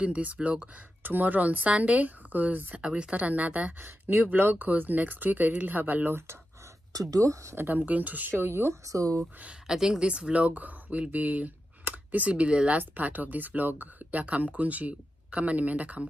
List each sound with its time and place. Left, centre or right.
0.0 s speech: right
2.8 s speech: right
4.1 s speech: right
7.5 s speech: right
8.3 s speech: right
8.8 s speech: right
9.7 s speech: centre; by 16.1 s right